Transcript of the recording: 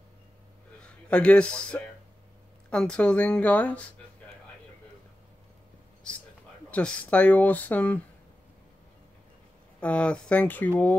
I guess until then, guys, just stay awesome. Thank you all.